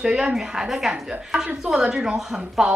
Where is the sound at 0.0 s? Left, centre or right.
Centre.